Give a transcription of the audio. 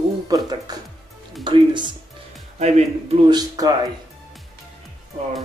ऊपर तक green, I mean blue sky. और।